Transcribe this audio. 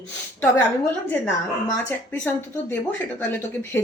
তবে আমি বললাম যে না, মাছ এক পিস অন্তত দেবো, সেটা তাহলে তোকে ভেজে।